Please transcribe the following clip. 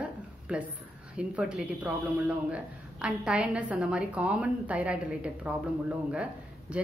Plus infertility problem உள்ளவங்க and tiredness அந்த மாதிரி common thyroid related problem உள்ளவங்க.